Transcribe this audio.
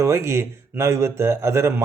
ನಾವು ಇವತ್ತು ಅದರ.